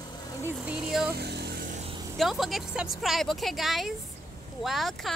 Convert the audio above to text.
In this video. Don't forget to subscribe, okay guys? Welcome.